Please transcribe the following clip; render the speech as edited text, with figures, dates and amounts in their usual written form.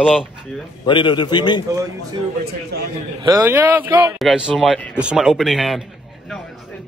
Hello. Ready to defeat me? Hello, YouTube or TikTok. Hell yeah, let's go. Guys, this is my opening hand. No, it's.